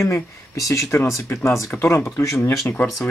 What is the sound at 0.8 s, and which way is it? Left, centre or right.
Speech, left.